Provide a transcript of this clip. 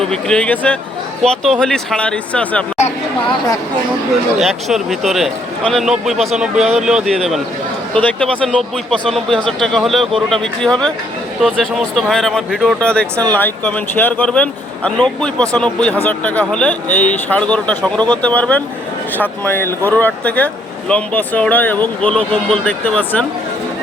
বিক্রি হয়ে গেছে। কত হলে ছাড়ার ইচ্ছা আছে আপনার? 100-র ভিতরে, মানে 90-95 হাজার হলেও দিয়ে দেবেন। তো দেখতে পাচ্ছেন 90-95 হাজার টাকা হলেও গরুটা বিক্রি হবে। তো যে সমস্ত ভাইয়ের আমার ভিডিওটা দেখছেন, like comment share করবেন। আর 90-95 হাজার টাকা হলে এই ষাড় গরুটা সংগ্রহ করতে পারবেন 7 মাইল গরুর হাট থেকে। লম্বা চওড়া এবং গোলো কম্বল দেখতে পাচ্ছেন।